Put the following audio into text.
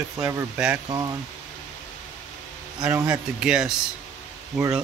Lever back on. I don't have to guess where